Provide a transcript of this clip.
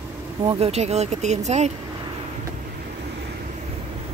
We'll go take a look at the inside.